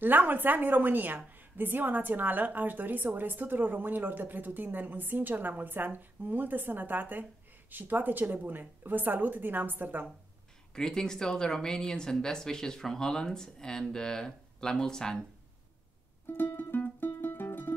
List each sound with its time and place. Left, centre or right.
0.0 s a woman's voice: right
10.7 s speech: centre
16.3 s music: left